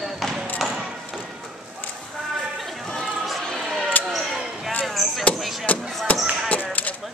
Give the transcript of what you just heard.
Gas or when she has a flat tire, but.